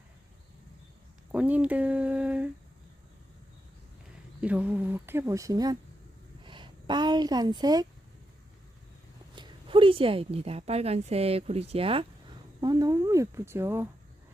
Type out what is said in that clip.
꽃님들 이렇게 보시면 빨간색 후리지아입니다. 빨간색 후리지아. 너무 예쁘죠?